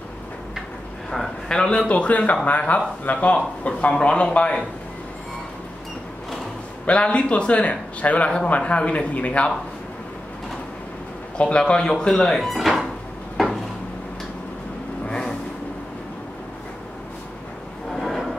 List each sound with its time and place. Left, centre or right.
1.5 s speech: centre
1.9 s a man's voice: left
6.9 s a man's voice: left
11.3 s speech: left
12.5 s dishes: centre
13.4 s a sound: centre
17.9 s a sound: centre